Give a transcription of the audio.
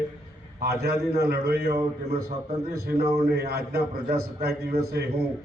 આઝાદીના લડવૈયાઓ તેમજ સ્વાતંત્ર્ય સેનાઓને આજના પ્રજાસત્તાક દિવસે હું.